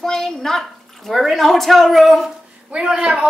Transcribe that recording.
Plane, not, we're in a hotel room. We don't have a